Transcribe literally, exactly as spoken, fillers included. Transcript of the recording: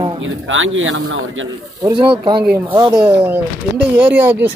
இது காங்கி இனம்னா original. Original Kangeyam. அதாவது எந்த ஏரியாவுக்கு?